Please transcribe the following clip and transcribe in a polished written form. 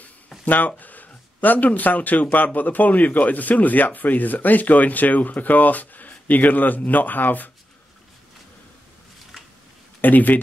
Now, that doesn't sound too bad, but the problem you've got is as soon as the app freezes, and it's going to, of course, you're going to not have any